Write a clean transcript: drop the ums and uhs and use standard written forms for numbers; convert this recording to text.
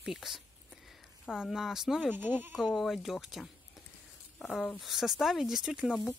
Пикс на основе букового дегтя. В составе действительно